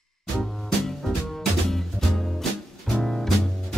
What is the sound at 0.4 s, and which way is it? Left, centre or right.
Music, centre.